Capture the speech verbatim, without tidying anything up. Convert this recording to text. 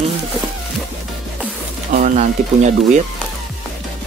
Eh, nanti punya duit.